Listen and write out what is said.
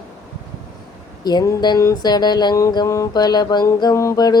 எந்தன் சடலங்கம் பல பங்கம்படு.